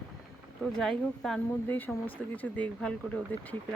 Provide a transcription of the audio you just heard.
তো যাই হোক, তার মধ্যেই সমস্ত কিছু দেখভাল করে ওদের ঠিক।